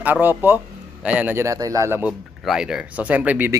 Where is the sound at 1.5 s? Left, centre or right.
Right.